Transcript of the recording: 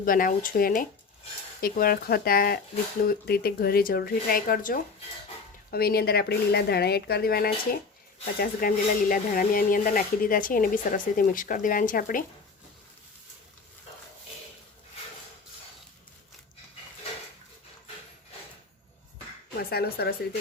બનાવું છું એને. એક વખત આ રીતે ઘરે જરૂરથી ટ્રાય કરજો. હવે એની અંદર આપણે લીલા ધાણા એડ કરી દેવાના છે. 50 ગ્રામ જેટલા લીલા ધાણા મેં એની અંદર નાખી દીધા છે. એને બી સરસ રીતે મિક્સ કરી દેવાના છે આપણે. મસાલો સરસ રીતે.